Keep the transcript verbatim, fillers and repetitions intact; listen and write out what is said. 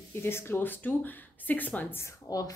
It is close to six months of.